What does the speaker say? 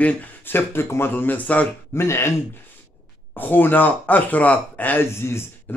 صيفط لكم هذا ال message من عند خونا أشرف عزيز.